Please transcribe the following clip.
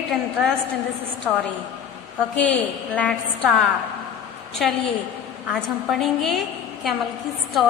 Interest in this story. Okay, let's start. चलिए आज हम पढ़ेंगे कैमल की स्टोरी।